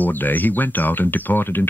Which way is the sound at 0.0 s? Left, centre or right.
Left.